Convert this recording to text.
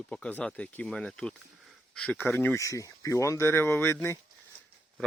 Показати, який в мене тут шикарнючий піон деревовидний.